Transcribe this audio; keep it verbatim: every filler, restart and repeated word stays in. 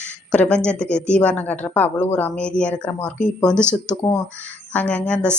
பிரபஞ்சத்துக்கு தீபாரணம் காட்டுறப்ப அவ்வளோ ஒரு அமைதியாக இருக்கிற மாதிரி இருக்கும். இப்போ வந்து சுற்றுக்கும் அங்கங்கே அந்த.